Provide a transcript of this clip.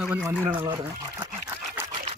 கொஞ்சம் வந்தீங்கன்னா நல்லா இருக்கும்.